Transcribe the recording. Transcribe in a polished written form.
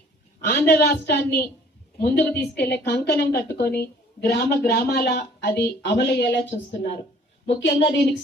ఆంధ్ర రాష్ట్రాన్ని ముందుకు తీసుకెళ్లే కంకణం కట్టుకొని గ్రామ గ్రామాల అది అమలయ్యేలా చూస్తున్నారు. ముఖ్యంగా దీనికి